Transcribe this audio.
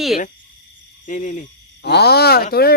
เห็นไหม นี่นี่นี่ อ๋อตัวนี้